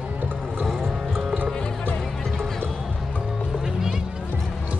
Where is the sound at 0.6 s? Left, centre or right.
Centre.